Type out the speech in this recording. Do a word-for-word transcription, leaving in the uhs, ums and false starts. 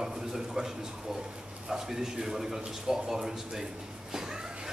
His unquestioning support. Asked me this year when I got into spot bother in Spain.